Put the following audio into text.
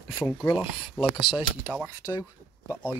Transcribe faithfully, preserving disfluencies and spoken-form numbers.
The front grille off. Like I said, you don't have to, but I